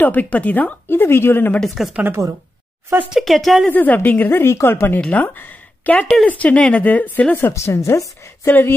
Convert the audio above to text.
Topic பத்தி தான் இந்த வீடியோல நம்ம டிஸ்கஸ் பண்ண போறோம். ஃபர்ஸ்ட் கெட்டாலிசிஸ் அப்படிங்கறத ரீகால் பண்ணிடலாம். கேட்டலிஸ்ட்னா என்னது? சில சப்ஸ்டன்சஸ் சில